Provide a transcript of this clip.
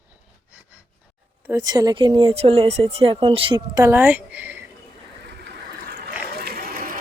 তো ছেলেকে নিয়ে চলে এসেছি এখন শিবতলায়।